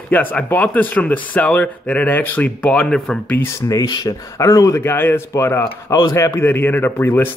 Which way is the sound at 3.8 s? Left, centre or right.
Left.